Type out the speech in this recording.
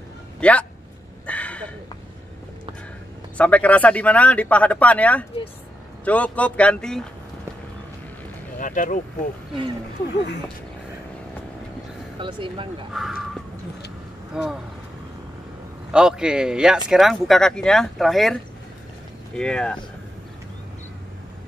Ya. Sampai kerasa di mana? Di paha depan ya. Yes. Cukup, ganti. Yang ada rubuh. Kalau seimbang enggak? Oh. Oke, ya sekarang buka kakinya terakhir. Iya.